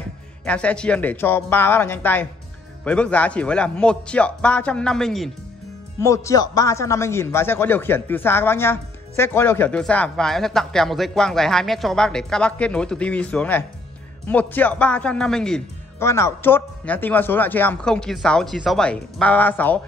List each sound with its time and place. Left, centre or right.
0.5 s a man's voice: centre